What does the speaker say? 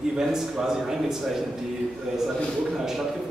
Events quasi eingezeichnet, die seit dem Urknall stattgefunden.